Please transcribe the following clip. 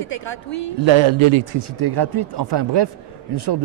L'électricité gratuite, enfin bref, une sorte